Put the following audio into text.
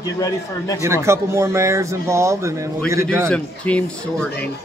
Get ready for next month. Get a couple more mayors involved, and then we'll get it done. We could do some team sorting.